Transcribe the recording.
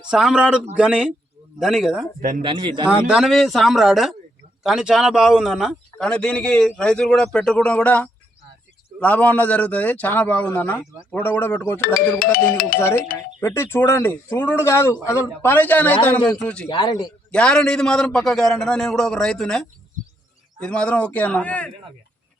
సామ్రాట్ గని ధని కదా, ధన్వి సామ్రాట్. కానీ చాలా బాగుందన్న. కానీ దీనికి రైతులు కూడా పెట్టుకోవడం కూడా లాభం అన్న జరుగుతుంది. చాలా బాగుందన్న. తోట కూడా పెట్టుకోవచ్చు. రైతులు కూడా దీనికి ఒకసారి పెట్టి చూడండి. చూడు కాదు, అసలు పరేషాన్ అవుతాను మేము చూసి. గ్యారంటీ. గ్యారంటీ, ఇది మాత్రం పక్కా గ్యారంటీ అన్న. నేను కూడా ఒక రైతునే. ఇది మాత్రం ఓకే అన్న.